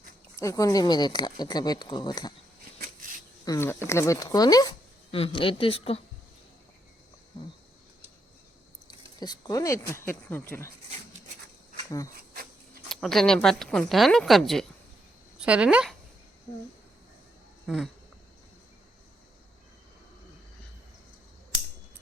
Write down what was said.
ఈ కుండీ మీద ఇట్లా ఇట్లా పెట్టుకో. ఇట్లా ఇట్లా పెట్టుకొని ఇది తీసుకో. తీసుకొని ఇట్లా ఇట్లా నుంచి అట్లా నేను పట్టుకుంటాను, కట్ చేయి, సరేనా?